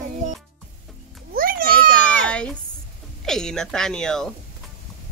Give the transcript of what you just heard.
Hey guys. Hey Nathaniel.